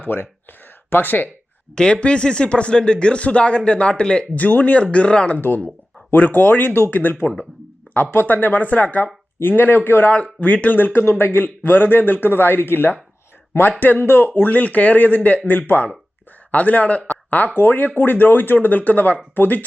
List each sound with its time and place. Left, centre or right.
0.0 s speech: left
1.7 s speech: centre
4.4 s speech: left
6.1 s speech: left
8.3 s speech: left
9.4 s a man's voice: left
10.4 s speech: left
10.8 s a man's voice: left
13.7 s speech: left
17.1 s a sound: left
17.6 s speech: left